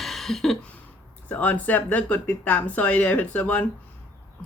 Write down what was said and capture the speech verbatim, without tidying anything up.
สะออนแซบเด้อกดติดตามซอยเด้อเพชรสมอน.